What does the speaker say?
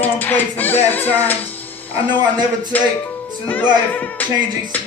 Wrong place and bad times. I know I never take to life changing.